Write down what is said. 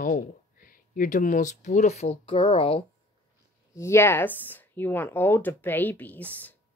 You're the most beautiful girl. Yes, you want all the babies.